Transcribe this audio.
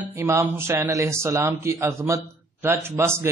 इमाम हुसैन अलैहिस्सलाम की अज़मत रच बस गई।